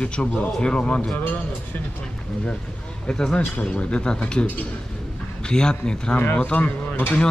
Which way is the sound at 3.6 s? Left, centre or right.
Left.